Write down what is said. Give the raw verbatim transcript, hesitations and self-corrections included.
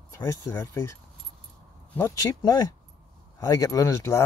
Twice the vet fees. Not cheap now. I get Luna's glass.